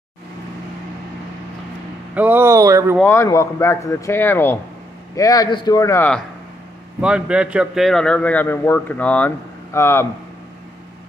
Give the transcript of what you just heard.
Hello everyone, welcome back to the channel. Yeah, just doing a fun bench update on everything I've been working on.